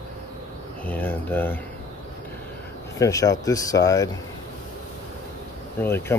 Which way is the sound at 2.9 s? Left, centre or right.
Centre.